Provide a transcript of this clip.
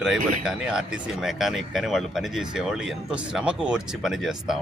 Driver కానీ, RTC mechanic కానీ వాళ్ళు పనిచేసేవాళ్ళు ఎంతో శ్రమకు ఓర్చి పనిచేస్తూ.